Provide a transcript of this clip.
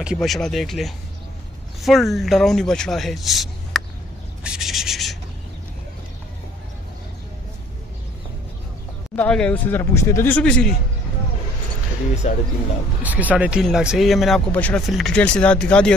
बाकी बछड़ा देख ले, फुल डरावनी बछड़ा है। आ गए उसे जरा पूछते तो भी सीरी 3.5 लाख, इसके 3.5 लाख से। ये मैंने आपको बछड़ा फुल डिटेल से दिखा दिया।